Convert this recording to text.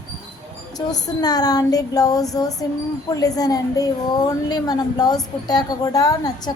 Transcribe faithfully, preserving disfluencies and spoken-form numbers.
చూస్తున్నారా అండి? Blouse simple design అండి. ఓన్లీ మనం బ్లౌజ్ కుట్టాక కూడా నచ్చ.